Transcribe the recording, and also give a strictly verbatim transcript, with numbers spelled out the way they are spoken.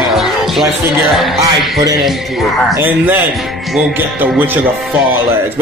So I figure I'd put an end to it. And then we'll get the Witch of the Far Lands.